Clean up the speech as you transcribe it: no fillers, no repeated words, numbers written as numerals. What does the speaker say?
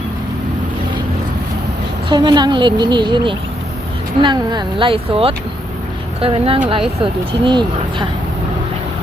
เคยมานั่งเล่นอยู่นี่ นั่งไลฟ์สด เคยมานั่งไลฟ์สดอยู่ที่นี่ค่ะ